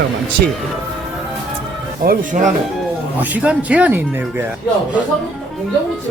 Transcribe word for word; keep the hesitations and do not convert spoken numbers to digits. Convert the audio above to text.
많지. 아이고, 시원하네. 두 시간 제한이 있네, 이게. 야, 공장으로.